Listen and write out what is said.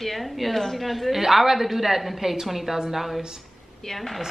Yeah. Yeah. That's what you gonna do? And I'd rather do that than pay $20,000. Yeah.